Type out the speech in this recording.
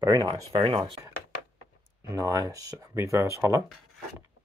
Very nice, very nice. Nice reverse holo.